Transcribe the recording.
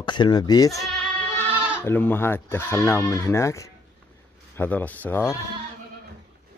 وقت المبيت الأمهات دخلناهم من هناك، هذول الصغار.